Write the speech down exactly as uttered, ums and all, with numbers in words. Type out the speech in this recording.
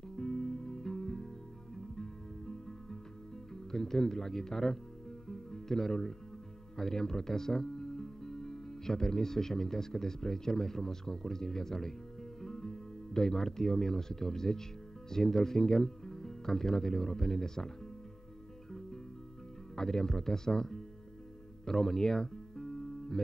Cântând la gitară, tânărul Adrian Proteasa și-a permis să-și amintească despre cel mai frumos concurs din viața lui. doi martie o mie nouă sute optzeci, Sindelfingen, Campionatele Europene de sală. Adrian Proteasa, România.